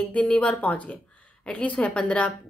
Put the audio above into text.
एक दिन नहीं बार पहुंच गए, एटलीस्ट है 15।